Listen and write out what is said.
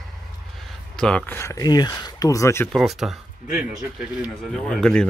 Так, и тут, значит, просто... Глина, жидкой глиной заливаем. Глина.